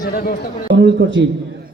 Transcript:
সেটার ব্যবস্থা করে অনুরোধ করছি।